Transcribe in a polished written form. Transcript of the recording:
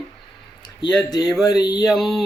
ಯತಿವರ್ಯಂ.